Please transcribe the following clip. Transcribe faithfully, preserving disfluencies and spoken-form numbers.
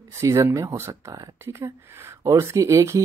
Season में हो सकता है, ठीक है। और उसकी एक ही।